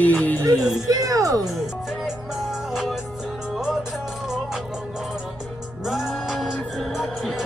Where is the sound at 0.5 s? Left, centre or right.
Centre.